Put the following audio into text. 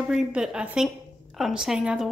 But I think I'm saying otherwise.